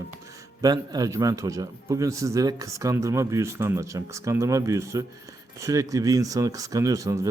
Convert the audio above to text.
Ben Ercüment Hoca. Bugün sizlere kıskandırma büyüsünü anlatacağım. Kıskandırma büyüsü, sürekli bir insanı kıskanıyorsanız ve